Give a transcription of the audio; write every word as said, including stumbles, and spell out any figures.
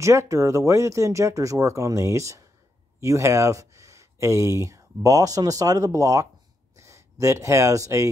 Injector, the way that the injectors work on these, you have a boss on the side of the block that has a